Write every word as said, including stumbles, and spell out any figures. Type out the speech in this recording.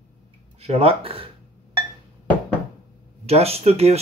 Shellac, just to give